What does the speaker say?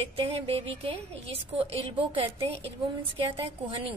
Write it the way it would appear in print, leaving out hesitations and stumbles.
देखते हैं बेबी के, इसको एल्बो कहते हैं। एल्बो मीन्स क्या होता है? कुहनी।